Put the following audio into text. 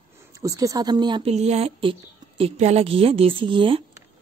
उसके साथ हमने यहाँ पे लिया है एक प्याला घी है, देसी घी है।